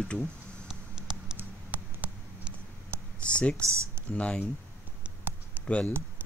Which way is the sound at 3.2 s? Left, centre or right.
Centre.